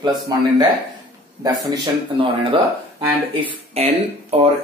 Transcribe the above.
Plus വണ്ണിന്റെ definition എന്ന് പറയുന്നത്. And if n or